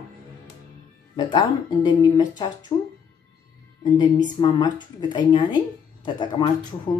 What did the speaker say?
በጣም እንደሚመቻችሁ እንደሚስማማችሁ እርግጠኛ ነኝ። ተጠቅማችሁ።